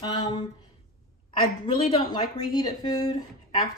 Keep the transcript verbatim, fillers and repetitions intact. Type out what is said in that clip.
Um, I really don't like reheated food. After.